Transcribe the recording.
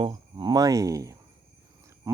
ไม่